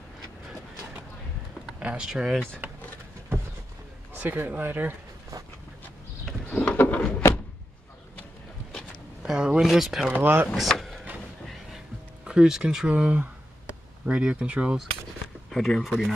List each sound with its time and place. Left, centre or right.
1.8 s speech: centre
2.0 s speech: centre
4.1 s speech: right
6.2 s a sound: centre
7.0 s door: centre
9.2 s a sound: centre
9.7 s speech: centre
10.2 s speech: right
10.5 s speech: centre
11.4 s music: centre
12.3 s speech: centre
15.5 s speech: centre